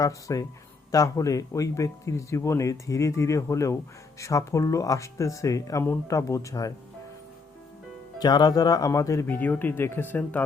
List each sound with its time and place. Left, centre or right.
0.0 s speech: left
8.2 s speech: left
8.9 s speech: left
9.2 s speech: left